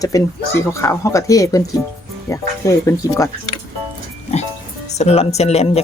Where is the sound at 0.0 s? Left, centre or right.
Centre.